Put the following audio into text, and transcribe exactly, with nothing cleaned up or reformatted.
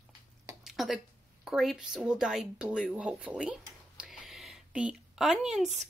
The grapes will dye blue, hopefully. The onions